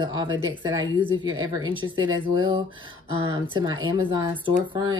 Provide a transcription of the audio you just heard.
All the decks that I use if you're ever interested as well, to my Amazon storefront.